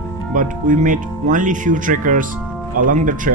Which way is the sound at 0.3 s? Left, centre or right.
Right.